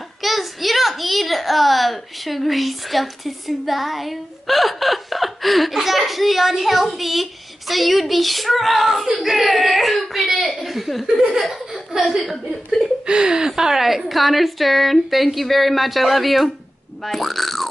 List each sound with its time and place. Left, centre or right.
0.2 s a child's voice: centre
13.0 s a woman's voice: centre